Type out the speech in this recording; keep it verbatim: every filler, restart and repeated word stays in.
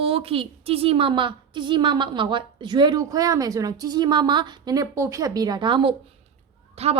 ခိကြီးကြီးမားမားကြီးကြီးမားမားမှာကွာရွယ်တူခွဲရမယ်ဆိုတော့ကြီးကြီးမားမားနည်းနည်းပိုဖြတ်ပေးတာဒါမှမဟုတ်ထားပါ။